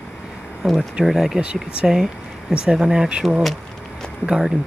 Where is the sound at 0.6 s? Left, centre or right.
Centre.